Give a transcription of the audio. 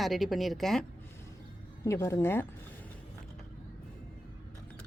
நான் ரெடி பண்ணியிருக்கேன். இங்கே பாருங்கள்.